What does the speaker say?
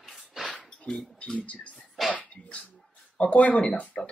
T1 ですね。RT1。まあ、こういうふうになったと。